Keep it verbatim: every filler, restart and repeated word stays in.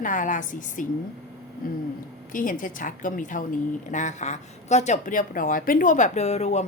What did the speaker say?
นาราศีสิงห์ ที่เห็นชัดๆก็มีเท่านี้นะคะ ก็จบเรียบร้อย เป็นดวงแบบโดยรวม